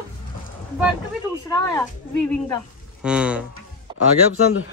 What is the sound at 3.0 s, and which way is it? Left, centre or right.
Speech, centre.